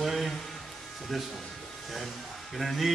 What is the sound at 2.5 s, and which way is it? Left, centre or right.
Speech, centre.